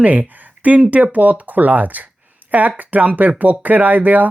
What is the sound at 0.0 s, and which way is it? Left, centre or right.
Speech, right.